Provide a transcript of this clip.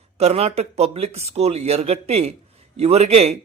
Karnataka public school Yaragatti ಇವರಿಗೆ.